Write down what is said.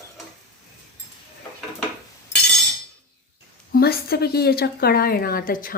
मस्तपैकी याच्या कडा आहे ना आता छान.